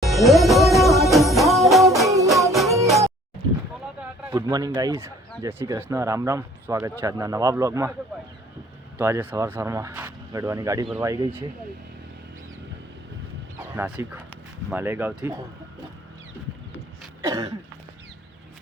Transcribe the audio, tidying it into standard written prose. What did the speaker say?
Good morning guys, જય શ્રી કૃષ્ણ, રામ રામ. સ્વાગત છે આજના નવા બ્લોગમાં. તો આજે સવાર સવારમાં ગડવાની ગાડી ભરવા આવી ગઈ છે નાસિક માલેગાંવથી.